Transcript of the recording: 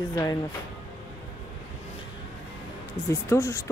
Дизайнов. Здесь тоже что.